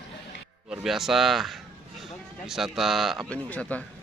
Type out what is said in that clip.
Luar biasa. Wisata apa ini wisata?